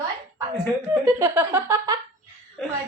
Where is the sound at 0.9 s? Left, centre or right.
Centre.